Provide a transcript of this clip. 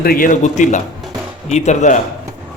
ಜನರಿಗೆ ಏನೂ ಗೊತ್ತಿಲ್ಲ ಈ ಥರದ.